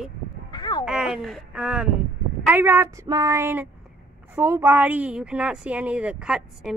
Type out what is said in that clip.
Ow. And I wrapped mine full body. You cannot see any of the cuts and